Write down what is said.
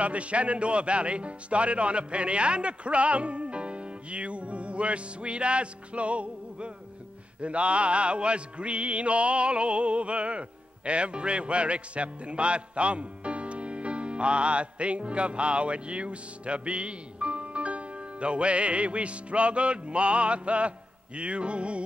Of the Shenandoah Valley started on a penny and a crumb. You were sweet as clover, and I was green all over, everywhere except in my thumb. I think of how it used to be, the way we struggled, Martha, you.